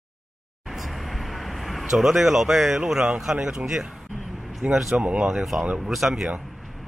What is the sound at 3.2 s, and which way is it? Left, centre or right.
Speech, centre.